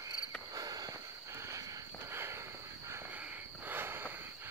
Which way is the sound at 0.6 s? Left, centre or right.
Right.